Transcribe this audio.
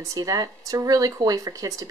See that? It's a really cool way for kids to